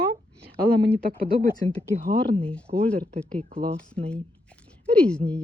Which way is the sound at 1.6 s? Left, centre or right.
Right.